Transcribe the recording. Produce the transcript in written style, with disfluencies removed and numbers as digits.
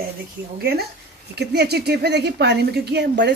देखिए हो गया ना, ये कितनी अच्छी टिप है। देखिए पानी में, क्योंकि हम बड़े।